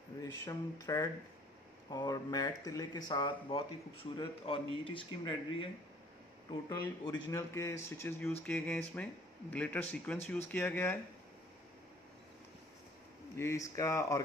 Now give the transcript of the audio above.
रेशम थ्रेड और मैट तिले के साथ बहुत ही खूबसूरत और नीट इसकी एम्ब्रॉयडरी है। टोटल ओरिजिनल के स्टिचेस यूज़ किए गए हैं, इसमें glitter sequence use किया गया है। ये इसका।